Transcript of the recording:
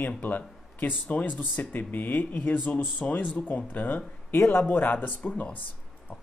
Contempla questões do CTB e resoluções do CONTRAN elaboradas por nós.